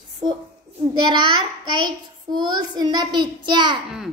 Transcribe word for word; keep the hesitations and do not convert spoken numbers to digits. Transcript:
There are kite fools in the picture.